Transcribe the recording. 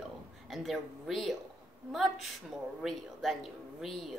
And they're real, much more real than you realize.